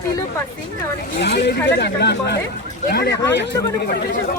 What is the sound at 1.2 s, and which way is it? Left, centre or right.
Speech, left.